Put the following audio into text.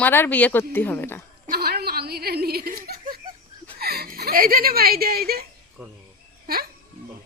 তোমার আর বিয়ে করতে হবে না। আমার মামিরা নিয়ে এই যে বাইরে, এই যে। হ্যাঁ।